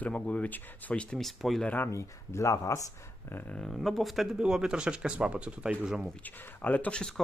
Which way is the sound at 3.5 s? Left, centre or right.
Centre.